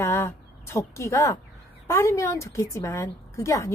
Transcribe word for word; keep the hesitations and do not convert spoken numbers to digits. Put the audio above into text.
적기가 빠르면 좋겠지만 그게 아니.